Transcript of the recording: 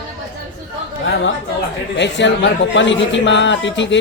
હા, સ્પેશિયલ મારા પપ્પાની તિથિમાં તિથિ.